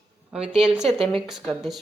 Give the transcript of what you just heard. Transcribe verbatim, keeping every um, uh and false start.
હવે તેલ છે તે મિક્સ કરી દઈશું.